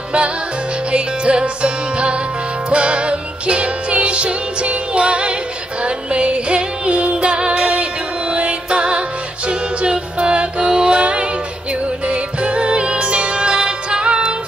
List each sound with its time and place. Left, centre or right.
0.9 s music: right